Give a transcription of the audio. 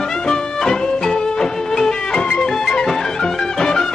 (no speech)